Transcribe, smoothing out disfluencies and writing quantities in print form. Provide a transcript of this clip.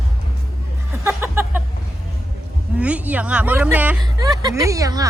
เฮ้ยเอียงอ่ะเบิร์น้ำแน่เฮ้ยเอียงอ่ะ